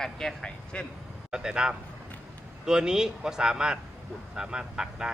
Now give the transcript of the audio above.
การแก้ไข เช่นแล้วแต่ด้าม ตัวนี้ก็สามารถขุดสามารถตักได้